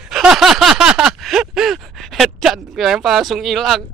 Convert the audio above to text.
Dan lempar langsung hilang.